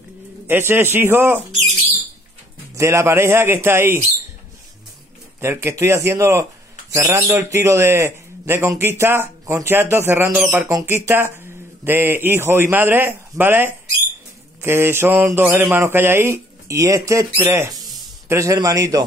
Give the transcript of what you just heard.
Ese es hijo de la pareja que está ahí, del que estoy haciendo, cerrando el tiro de conquista con Chato, cerrándolo para conquista de hijo y madre, ¿vale? Que son dos hermanos que hay ahí, y este tres hermanitos.